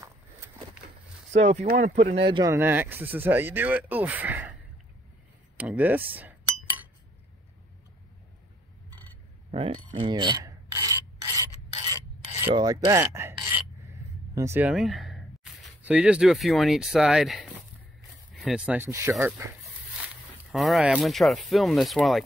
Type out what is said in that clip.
So if you want to put an edge on an axe, this is how you do it. Oof. Like this. Right? And you go like that. You see what I mean? So you just do a few on each side, and it's nice and sharp. All right, I'm going to try to film this while I